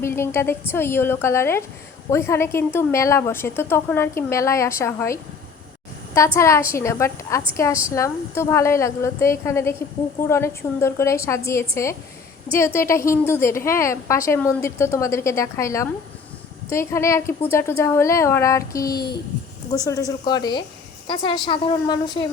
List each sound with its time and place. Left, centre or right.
0.0 s a woman's voice: centre